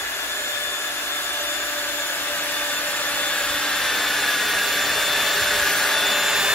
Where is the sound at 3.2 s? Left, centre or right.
Centre.